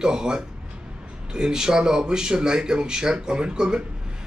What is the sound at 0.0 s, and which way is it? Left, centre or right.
Speech, centre.